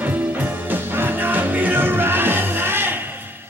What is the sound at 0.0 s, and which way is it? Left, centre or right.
Music, right.